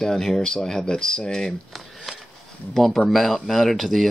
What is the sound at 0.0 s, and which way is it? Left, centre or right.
Speech, centre.